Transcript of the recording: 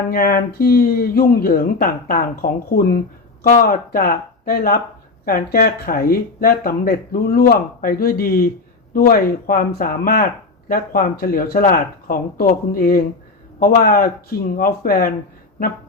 งานที่ยุ่งเหยิงต่างๆของคุณก็จะได้รับการแก้ไขและสำเร็จลุล่วงไปด้วยดี ด้วยความสามารถและความเฉลียวฉลาดของตัวคุณเอง เพราะว่า King of Wands นับ